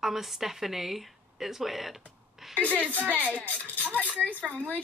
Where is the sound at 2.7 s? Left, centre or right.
Right.